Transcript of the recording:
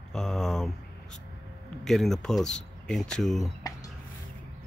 Getting the pups into.